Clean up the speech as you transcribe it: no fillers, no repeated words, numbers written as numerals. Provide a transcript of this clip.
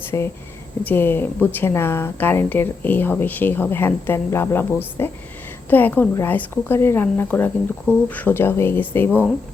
যে বুঝছে না, কারেন্টের এই হবে সেই হবে, হ্যান ত্যান ব্লা ব্লা বলছে। তো এখন রাইস কুকারে রান্না করা কিন্তু খুব সোজা হয়ে গেছে এবং।